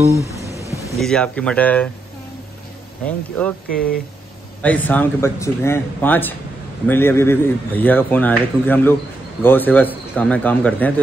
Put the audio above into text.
लीजिए आपकी मटर। Thank you. Okay भाई, शाम के बज चुके हैं 5। मेरे लिए अभी अभी भैया का फ़ोन आया था, क्योंकि हम लोग गौ सेवा काम में काम करते हैं, तो।